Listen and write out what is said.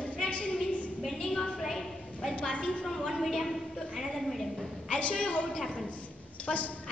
Refraction means bending of light while passing from one medium to another medium. I'll show you how it happens. First,